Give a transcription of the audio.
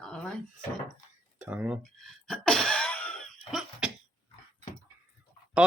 Tamam.